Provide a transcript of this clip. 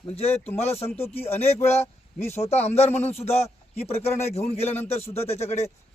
म्हणजे तुम्हाला सांगतो की अनेक वेळा मी स्वतः आमदार म्हणून सुद्धा ही प्रकरणं घेऊन गेल्यानंतर सुद्धा त्याच्याकडे.